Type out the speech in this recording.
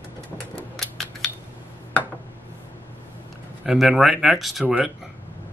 And then right next to it,